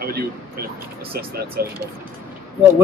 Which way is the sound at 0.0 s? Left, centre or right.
Right.